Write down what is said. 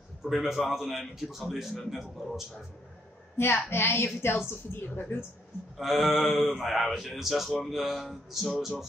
Probeer hem even aan te nemen, keeper gaat liggen, net op de doorschrijven. Ja, en je vertelt het of je het iedere dag doet. Nou ja, weet je, het zijn gewoon zo.